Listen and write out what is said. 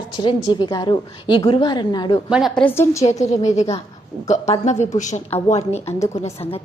చిరంజీవి గారు ఈ గురువారం నాడు మన ప్రెసిడెంట్ చేతుల మీదుగా పద్మవిభూషణ్ అవార్డుని అందుకున్న సంగతి.